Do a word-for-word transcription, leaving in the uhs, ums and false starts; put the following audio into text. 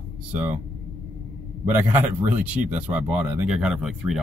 So, but I got it really cheap. That's why I bought it. I think I got it for like three dollars.